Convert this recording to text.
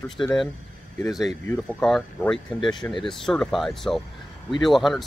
Interested in. It is a beautiful car, great condition. It is certified. So we do 100.